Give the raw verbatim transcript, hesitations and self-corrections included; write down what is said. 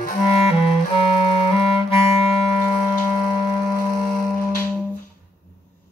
(no speech)